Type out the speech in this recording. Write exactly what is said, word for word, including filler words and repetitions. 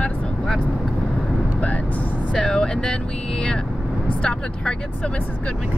A lot of smoke, a lot of smoke. But so, and then we stopped at Target so Missus Goodman